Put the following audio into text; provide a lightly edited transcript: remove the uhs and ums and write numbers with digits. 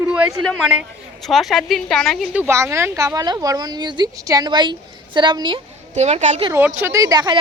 শুরু হয়েছিল, মানে 6-7 দিন টানা কিন্তু Bagnan কাঁপালো Barman music stand by setup নিয়ে। তো এবার কালকে রোড শোতেই দেখা।